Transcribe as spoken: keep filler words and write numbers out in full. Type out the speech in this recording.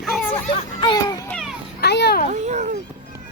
Ay, ay, ay.